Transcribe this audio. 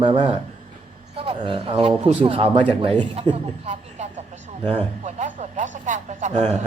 มาว่า เอาผู้สื่อข่าวมาจากไหน อำเภอบุงค้ามีการจัดประชุม นะ หัวหน้าส่วนราชการประจำ